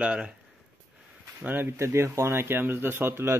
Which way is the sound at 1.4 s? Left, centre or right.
Right.